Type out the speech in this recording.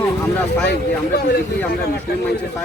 আমরা চাই যে আমরা বিজেপি, আমরা মুসলিম মানুষের চাই।